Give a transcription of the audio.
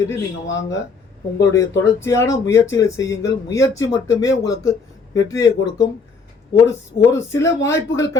நீங்கள் வாங்க. உங்களுடைய தொடர்ச்சியான முயற்சிகளை செய்யுங்கள். முயற்சி மட்டுமே உங்களுக்கு வெற்றியை கொடுக்கும். ஒரு சில வாய்ப்புகள்.